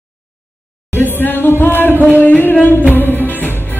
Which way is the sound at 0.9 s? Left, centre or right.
Left.